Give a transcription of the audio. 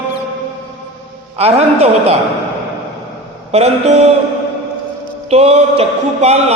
अरहंत होता, परंतु तो चक्षुपाल.